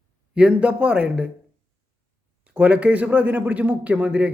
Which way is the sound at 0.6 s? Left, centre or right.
Right.